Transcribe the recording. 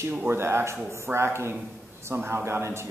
Or the actual fracking somehow got into